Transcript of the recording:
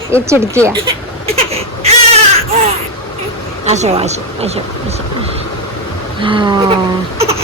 ये चिड़किया। आशो आशो आशो आशो। हाँ।